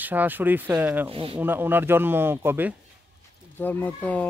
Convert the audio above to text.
শাহ শরীফ, ওনার জন্ম কবে? জন্ম তো।